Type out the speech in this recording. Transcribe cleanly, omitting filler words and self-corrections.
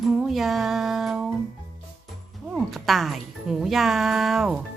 หูยาว โอ้กระต่ายหูยาว